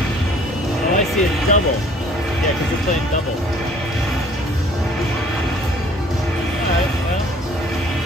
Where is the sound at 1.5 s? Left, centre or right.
Left.